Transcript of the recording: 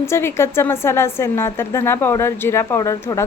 तुमचा विकतचा मसाला असेल ना तर धना पावडर, जिरा पावडर थोडा.